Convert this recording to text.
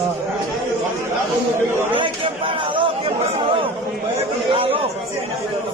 ¿Quién para dos? ¿Quién para dos? A dos.